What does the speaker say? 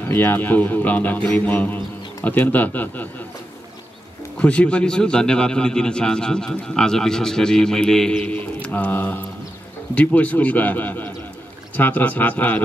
यहाँको रहँदाखेरि म अत्यन्त खुसी पनि छु, धन्यवाद पनि दिन चाहन्छु। आज विशेष गरी मैले डिपो स्कुलका छात्र छात्राहरू।